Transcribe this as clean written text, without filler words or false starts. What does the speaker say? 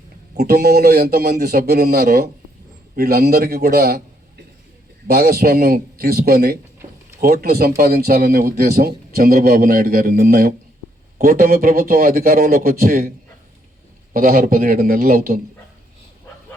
కుటుంబంలో ఎంతమంది సభ్యులు ఉన్నారో వీళ్ళందరికీ కూడా భాగస్వామ్యం తీసుకొని కోట్లు సంపాదించాలనే ఉద్దేశం చంద్రబాబు నాయుడు గారి నిర్ణయం. కూటమి ప్రభుత్వం అధికారంలోకి వచ్చి 16-17 నెలలు అవుతుంది.